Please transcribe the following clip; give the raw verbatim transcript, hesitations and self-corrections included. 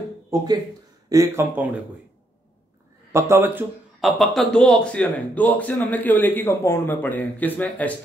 Okay, एक compound है कोई, पक्का बच्चों। अब पक्का दो ऑक्सीजन है, दो ऑक्सीजन हमने केवल एक ही कंपाउंड में पढ़े हैं, किसमें, एस्टर।